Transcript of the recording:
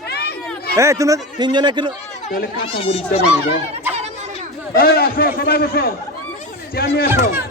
এই তোমরা তিনজনে কেন? তাহলে কাঁচা মরিচটা বানাবো। এই আসো, সবাই বসো, চেয়ার নিয়ে আসো।